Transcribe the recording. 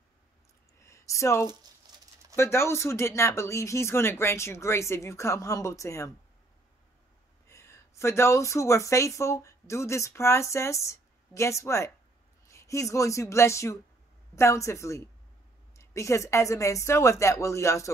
So, for those who did not believe, he's going to grant you grace if you come humble to him. For those who were faithful through this process, guess what? He's going to bless you bountifully. Because as a man soweth, that will he also